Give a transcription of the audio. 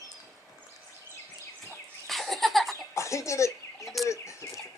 He did it! He did it!